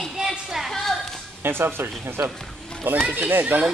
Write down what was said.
Dance class. Hands up, Sergio. Hands up. Don't let him touch your neck. Don't let him.